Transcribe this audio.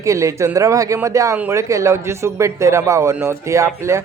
केले. चंद्रभागेमध्ये आंघोळ केल्यावर जे सुख भेटते ना भावांनो, ते आपल्या.